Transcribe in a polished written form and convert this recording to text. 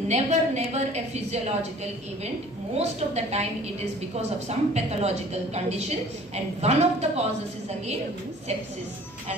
Never, never a physiological event. Most of the time it is because of some pathological condition, and one of the causes is again sepsis. And